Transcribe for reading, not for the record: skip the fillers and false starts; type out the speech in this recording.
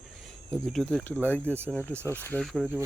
এই ভিডিওতে একটি লাইক দিয়ে চ্যানেলটি সাবস্ক্রাইব করে দেবেন।